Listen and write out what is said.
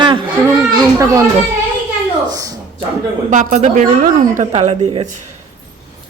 হ্যাঁ, রুমটা বন্ধ। বাপ্পাদা বেরোলো, রুমটা তালা দিয়ে গেছে।